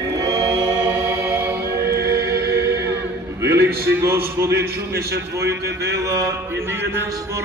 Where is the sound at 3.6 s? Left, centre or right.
Right.